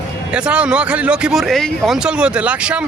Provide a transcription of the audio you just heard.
এছাড়াও নোয়াখালী, লক্ষ্মীপুর এই অঞ্চলগুলোতে লাকসাম।